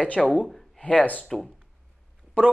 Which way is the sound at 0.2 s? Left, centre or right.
Centre.